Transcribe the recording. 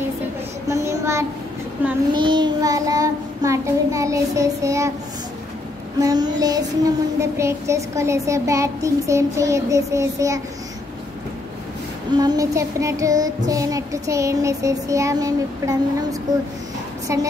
Mummy వాళ్ళ మాట వినాలి యేసయ్య. మనం లేచిన ముందే ప్రేర్ చేసుకోలేసే, బ్యాడ్ థింగ్స్ ఏం చేయొద్దు యేసయ్య. మమ్మీ చెప్పినట్టు చేయనట్టు చేయండి యేసయ్య. మేము ఇప్పుడు అందరం స్కూల్ సండే.